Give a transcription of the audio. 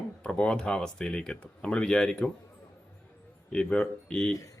പ്രബോധാവസ്ഥയിലേക്ക് എത്തും. നമ്മൾ വിചാരിക്കും ഈ